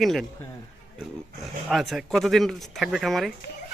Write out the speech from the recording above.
কিনলেন? হ্যাঁ। আচ্ছা, কতদিন থাকবে খামারে?